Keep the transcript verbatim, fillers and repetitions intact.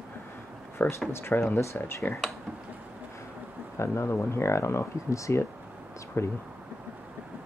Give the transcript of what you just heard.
First, let's try it on this edge here. Got another one here. I don't know if you can see it. It's pretty.